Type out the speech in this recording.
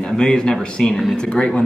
Amelia's never seen it, and it's a great one.